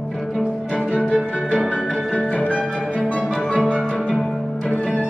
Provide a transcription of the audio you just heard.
(no speech)